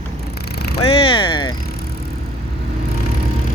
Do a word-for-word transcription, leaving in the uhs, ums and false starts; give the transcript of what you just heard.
แม่